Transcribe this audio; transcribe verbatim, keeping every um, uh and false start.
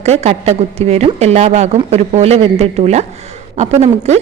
കട്ട കുത്തി വരും, എല്ലാ ഭാഗവും ഒരുപോലെ വെന്തിട്ടൂല. അപ്പോൾ നമുക്ക്.